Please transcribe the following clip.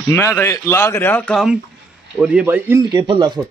मैं तो लाग रहा काम, और ये भाई इनके पल्ला।